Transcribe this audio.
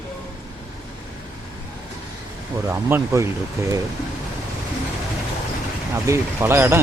ஒரு அம்மன் கோயில் இருக்குது. அப்படி பல இடம்.